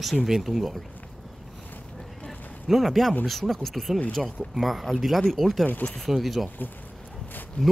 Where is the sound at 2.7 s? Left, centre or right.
Centre.